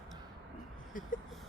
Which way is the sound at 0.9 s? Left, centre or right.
Left.